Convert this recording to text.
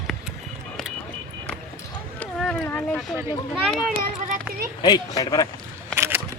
ನಾನು ನೋಡಿ, ಎಲ್ಲಿ ಬರತ್ತೀವಿ? ಏಯ್, ಸೈಡ್ ಬರ.